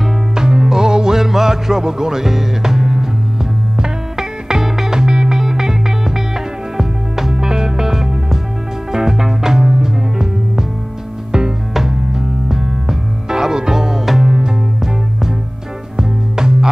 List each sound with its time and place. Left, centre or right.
0.3 s music: right
11.7 s music: centre